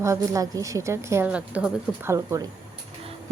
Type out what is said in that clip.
লাগে সেটা খেয়াল রাখতে হবে খুব ভালো করে।